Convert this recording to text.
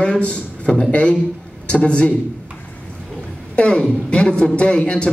Words from the A to the Z. A, beautiful day, enter.